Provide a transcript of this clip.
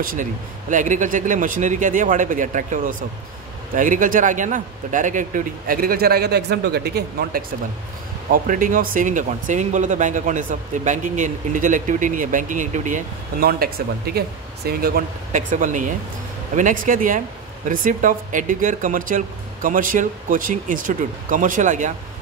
Machinery, मतलब agriculture के लिए मशीनरी क्या दिया, भाड़े पे दिया, ट्रैक्टर वो सब। तो एग्रीकल्चर आ गया ना, तो direct activity, agriculture आ गया तो एग्जाम्प्ट हो गया, ठीक है, non taxable. Operating of saving account, saving बोलो तो बैंक अकाउंट ये सब, तो banking individual activity नहीं है, बैंकिंग एक्टिविटी है, तो नॉन टैक्सेबल, ठीक है, saving account taxable नहीं है। अभी नेक्स्ट क्या दिया है, receipt of Educare commercial coaching institute, commercial आ गया।